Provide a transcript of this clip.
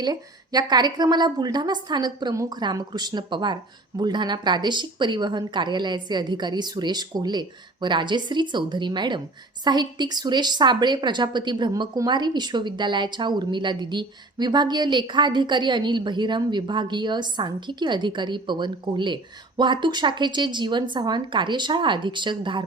या कार्यक्रमाला बुलढाणा स्थानक प्रमुख रामकृष्ण पवार, बुलढाणा प्रादेशिक परिवहन कार्यालयाचे अधिकारी सुरेश कोल्हे व राजश्री चौधरी मॅडम, साहित्यिक सुरेश साबळे, प्रजापती ब्रह्मकुमारी विश्वविद्यालयाच्या उर्मिला दिदी, विभागीय लेखा अधिकारी अनिल बहिरम, विभागीय सांख्यिकी अधिकारी पवन कोल्हे, वाहतूक शाखेचे जीवन चव्हाण, कार्यशाळा अधीक्षक धार.